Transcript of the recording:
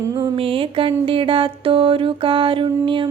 എങ്ങുമേ കണ്ടിടാത്തോരു കാരുണ്യം.